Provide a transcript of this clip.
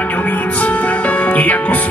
Víc, jako.